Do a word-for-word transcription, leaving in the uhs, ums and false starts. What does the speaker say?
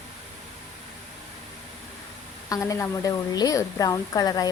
അങ്ങനെ നമ്മുടെ ഉള്ളി ഒരു ബ്രൗൺ കളറായി.